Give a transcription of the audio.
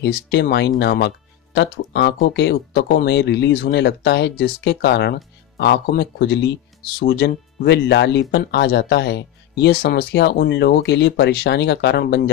Histamine नामक तत्व आंखों के ऊतकों में रिलीज होने लगता है, जिसके कारण आंखों में खुजली, सूजन व लालीपन आ जाता है। यह समस्या उन लोगों के लिए परेशानी का कारण बन।